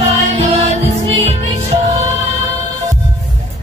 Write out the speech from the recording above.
On the sleeping shore.